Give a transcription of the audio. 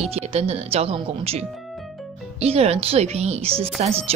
地铁等等的交通工具。一个人最便宜是39。